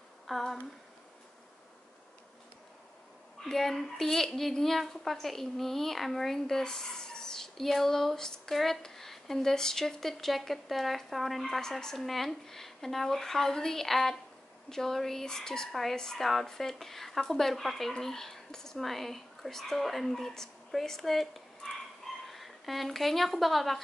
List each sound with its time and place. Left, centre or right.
0.3 s a woman's voice: centre
3.3 s a woman's voice: centre